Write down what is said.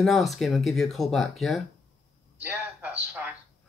Ask him and give you a call back, yeah? Yeah, that's fine.